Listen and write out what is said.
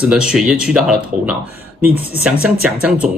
的血液去到他的头脑。你想象讲这样肿。